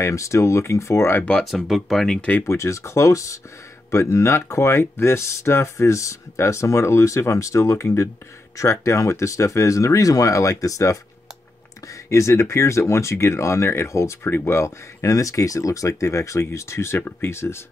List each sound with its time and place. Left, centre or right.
0.0 s speech: left
1.7 s speech: centre
2.4 s speech: left
14.2 s speech: left